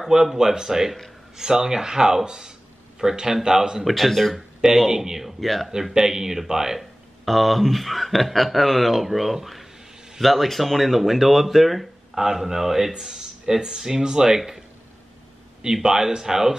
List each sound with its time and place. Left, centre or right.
0.0 s speech: centre
3.8 s speech: centre
4.6 s speech: centre
5.4 s speech: centre
5.9 s speech: centre
6.8 s speech: centre
12.2 s speech: centre
15.6 s speech: centre